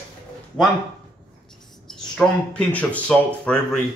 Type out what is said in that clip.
One strong pinch of salt for every